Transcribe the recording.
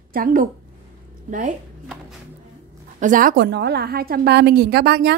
Trắng đục. Đấy. Giá của nó là 230.000 các bác nhá.